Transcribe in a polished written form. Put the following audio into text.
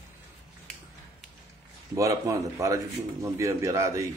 Bora, panda. Para de lamber a beirada aí.